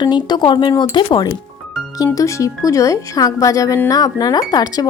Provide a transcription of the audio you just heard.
নিত্যকর্মের মধ্যে পড়ে। কিন্তু শিব পুজোয় শাঁখ বাজাবেন না আপনারা, তার চেয়ে।